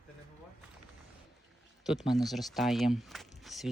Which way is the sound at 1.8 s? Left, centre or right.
Centre.